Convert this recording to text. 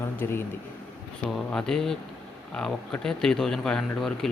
జరిగింది. సో అదే ఒక్కటే 3500 వరకు.